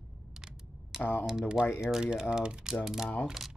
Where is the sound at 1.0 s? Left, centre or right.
Left.